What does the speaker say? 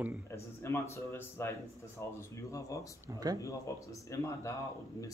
Es ist immer ein Service seitens des Hauses Lyravox. Okay. Also Lyravox ist immer da und